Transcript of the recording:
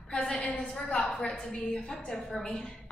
present in this workout for it to be effective for me.